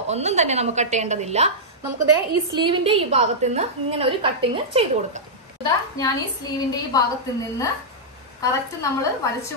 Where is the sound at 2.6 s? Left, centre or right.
Centre.